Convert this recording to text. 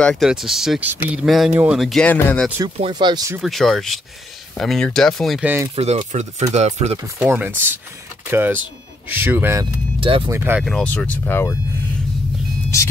Fact that it's a 6-speed manual, and again, man, that 2.5 supercharged. I mean, you're definitely paying for the performance, because shoot, man, definitely packing all sorts of power. Just